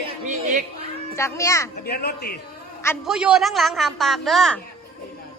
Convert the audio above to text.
มีอีก จากเมีย ทะเบียนรถติ อันผู้อยู่ทั้งหลังห้ามปากเด้อ